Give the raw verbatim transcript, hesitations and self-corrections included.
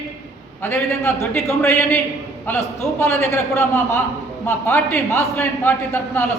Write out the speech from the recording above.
అదేవిధంగా దొడ్డి కొమరయ్యని అలా స్తూపాల దగ్గర కూడా మా మా మా party mass line party తరఫున అలా.